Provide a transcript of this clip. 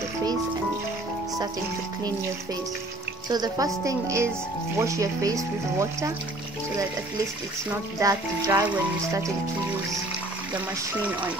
Your face and starting to clean your face. So the first thing is wash your face with water so that at least it's not that dry when you're starting to use the machine on.